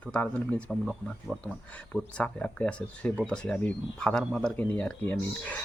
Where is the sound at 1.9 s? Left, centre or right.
Centre.